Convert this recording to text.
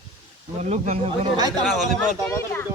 আমার লোকজন।